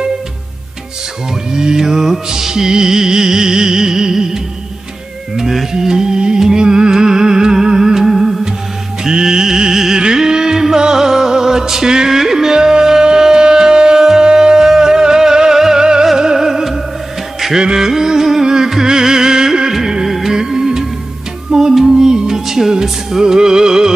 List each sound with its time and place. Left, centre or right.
1.5 s music: centre
20.3 s music: centre